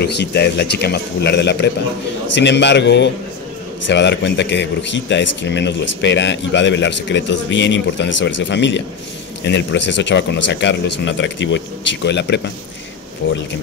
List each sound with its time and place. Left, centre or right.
0.0 s a man's voice: left